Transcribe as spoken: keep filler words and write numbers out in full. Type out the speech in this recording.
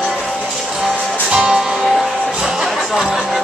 (no speech)